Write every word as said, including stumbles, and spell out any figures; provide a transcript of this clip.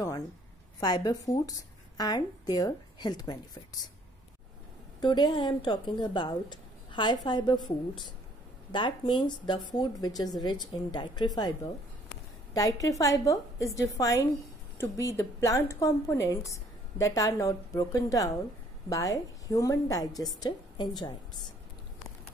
On fiber foods and their health benefits. Today I am talking about high fiber foods. That means the food which is rich in dietary fiber. Dietary fiber is defined to be the plant components that are not broken down by human digestive enzymes.